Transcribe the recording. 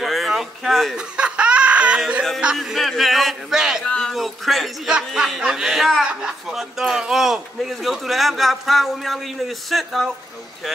You heard me? Yeah. Man. You go crazy, man. My dog, oh. Niggas go through the app, got a problem with me, I'm gonna give you niggas shit, dog. Okay.